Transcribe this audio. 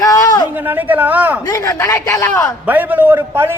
நீங்க நினைக்கலாம். நீங்க நினைக்கலாம். பைபிள் ஒரு பழைய.